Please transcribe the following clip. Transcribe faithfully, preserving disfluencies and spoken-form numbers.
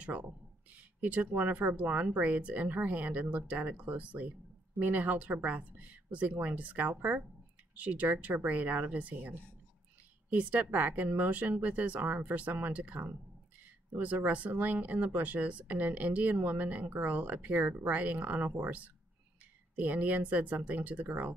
Control. He took one of her blonde braids in her hand and looked at it closely. Mina held her breath. Was he going to scalp her? She jerked her braid out of his hand. He stepped back and motioned with his arm for someone to come. There was a rustling in the bushes, and an Indian woman and girl appeared riding on a horse. The Indian said something to the girl.